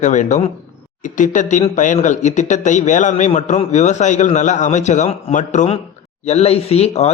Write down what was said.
வேண்டும். இத்திட்டத்தின் பயன்கள்: இத்திட்டத்தை வேளாண்மை மற்றும் விவசாயிகள் நல அமைச்சகம் மற்றும் LIC.